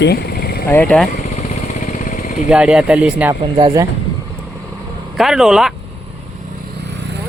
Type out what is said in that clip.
ती आहे ती गाडी आता लिसने आपण जाजा कार डोला.